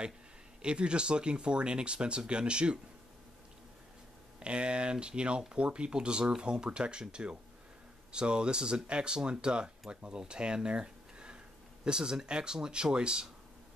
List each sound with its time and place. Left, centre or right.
0.6 s speech: centre
4.4 s speech: right